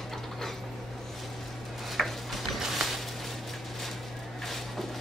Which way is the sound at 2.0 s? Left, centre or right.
Centre.